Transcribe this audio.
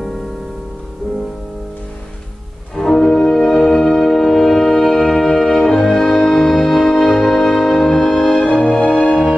(no speech)